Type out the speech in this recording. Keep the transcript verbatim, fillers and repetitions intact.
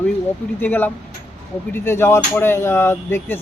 আমি ওপিডিতে গেলাম। ওপিডিতে যাওয়ার পরে আহ, দেখতে।